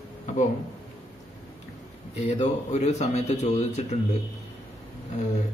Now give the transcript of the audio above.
അപ്പോൾ ഏതോ ഒരു സമയത്ത് ചോദിച്ചിട്ടുണ്ട്.